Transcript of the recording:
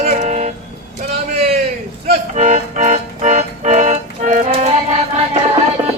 सलामी.